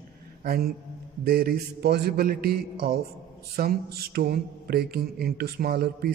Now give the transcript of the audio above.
and there is possibility of some stone breaking into smaller pieces.